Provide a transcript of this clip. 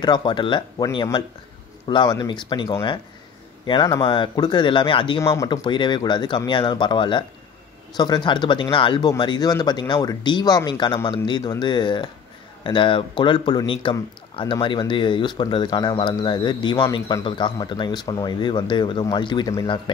Of வாட்டரில் 1 ml ஃபுல்லாக வந்து மிக்ஸ் பண்ணிக்கோங்க. ஏன்னா நம்ம கொடுக்குறது எல்லாமே அதிகமாக மட்டும் போயிடவே கூடாது, கம்மியாக இருந்தாலும் பரவாயில்ல. ஸோ ஃப்ரெண்ட்ஸ், அடுத்து பார்த்திங்கன்னா அல்போமர். இது வந்து பார்த்திங்கன்னா ஒரு டிவார்மிங்கான மருந்து. இது வந்து அந்த குடல் புழு நீக்கம் அந்த மாதிரி வந்து யூஸ் பண்ணுறதுக்கான மருந்து தான் இது. டிவார்மிங் பண்ணுறதுக்காக மட்டும்தான் யூஸ் பண்ணுவோம். இது வந்து எதுவும் மல்டிவிட்டமின்லாம் கிடையாது.